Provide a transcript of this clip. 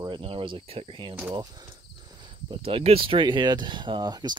Right now, otherwise I cut your hands off. But good straight head. Just